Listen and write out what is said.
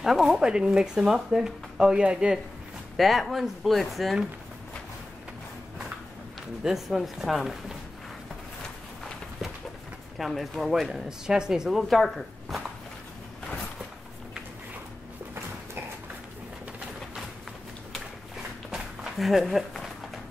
I hope I didn't mix them up there. Oh yeah, I did. That one's Blitzen. And this one's Comet. Comet is more white on his chest, and he's a little darker.